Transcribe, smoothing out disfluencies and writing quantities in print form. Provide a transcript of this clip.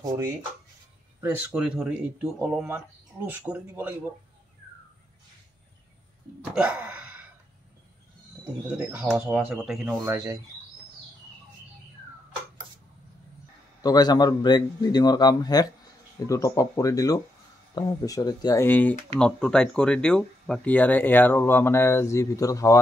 ধৰি প্ৰেছ কৰি ধৰি এইটো অলপমান লুজ কৰি দিব লাগিব। কিবা যদি হাৱা চাৱা আছে গোটেইখিনি ওলাই যায়। তো গাইজ, আমাৰ ব্ৰেক ব্লিডিঙৰ কাম শেষ, এইটো টপ আপ কৰি দিলোঁ। তাৰপিছত এতিয়া এই নটটো টাইট কৰি দিওঁ। বাকী ইয়াৰে এয়াৰ ওলোৱা, মানে যি ভিতৰত হাৱা।